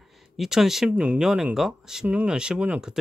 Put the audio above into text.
2016년인가? 16년, 15년 그때.